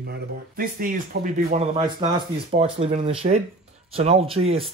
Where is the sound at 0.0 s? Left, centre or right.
Right.